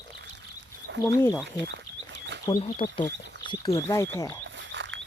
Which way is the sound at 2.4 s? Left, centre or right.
Left.